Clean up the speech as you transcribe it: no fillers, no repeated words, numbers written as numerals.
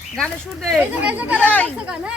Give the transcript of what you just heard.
গানে সুর দে। এই জায়গায়।